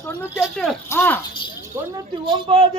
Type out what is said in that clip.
98 99.